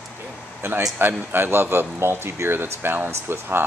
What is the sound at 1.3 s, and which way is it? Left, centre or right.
Speech, right.